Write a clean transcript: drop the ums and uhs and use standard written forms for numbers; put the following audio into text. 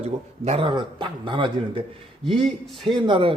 가지고 나라가 딱 나눠지는데 이 세 나라.